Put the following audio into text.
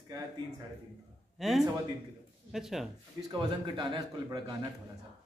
क्या है, 3 3.5 हैं? 3 3.25 किलो। अच्छा। अभी इसका वजन घटाना है, इसको बड़ा गाना है थोड़ा सा।